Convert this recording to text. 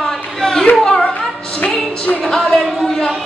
You are unchanging. Hallelujah.